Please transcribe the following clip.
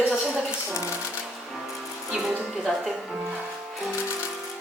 그래서 생각했어요. 이 모든 게 나 때문이구나.